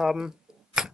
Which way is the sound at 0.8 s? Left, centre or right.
Centre.